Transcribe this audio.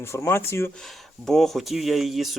Інформацію, бо хотів я її собі.